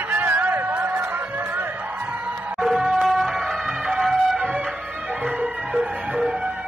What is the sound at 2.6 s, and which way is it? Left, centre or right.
Music, centre.